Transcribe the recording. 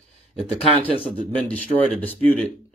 If the contents have been destroyed or disputed,